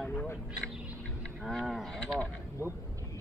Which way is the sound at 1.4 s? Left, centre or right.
Centre.